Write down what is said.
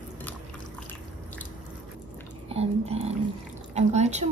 And then I'm going to